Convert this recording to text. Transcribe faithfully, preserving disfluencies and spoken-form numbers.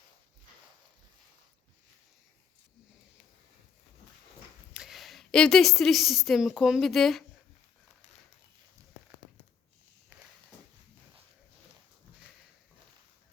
Evdə istilik sistemi kombidir.